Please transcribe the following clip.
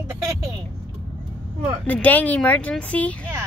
Dang. What? The dang emergency? Yeah.